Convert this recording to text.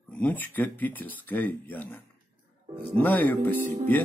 Внучка питерская Яна. Знаю по себе.